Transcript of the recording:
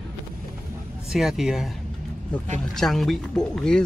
Xe thì được trang bị bộ ghế.